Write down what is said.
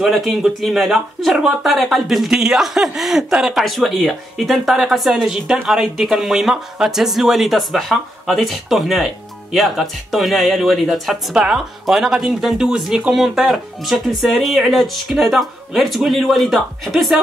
ولكن قلت لي مالا نجربوا الطريقة البلدية، طريقه عشوائية. إذا الطريقة سهلة جدا. ارا يديك المهمة، غتهز الوالدة صبعها غادي تحطو هنايا، ياك غتحطو هنايا الوالدة تحط صبعها، وأنا غادي نبدا ندوز les commentaires بشكل سريع على هذا الشكل هذا. غير تقول لي الوالدة حبسها.